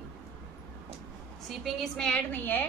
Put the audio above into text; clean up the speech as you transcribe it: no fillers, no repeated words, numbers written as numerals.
Shipping इसमें add नहीं है।